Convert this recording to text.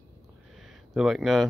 They're like, nah,